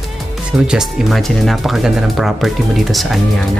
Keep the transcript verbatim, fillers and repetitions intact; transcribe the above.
So just imagine na napakaganda ng property mo dito sa Anyana.